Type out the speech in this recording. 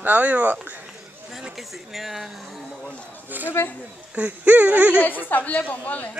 Na oui, bon. Bébé. Sister, bile bonbon le.